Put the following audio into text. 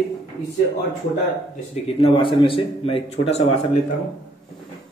इससे और छोटा, जैसे देखिए इतना वाशर में से मैं एक छोटा सा वाशर लेता हूँ।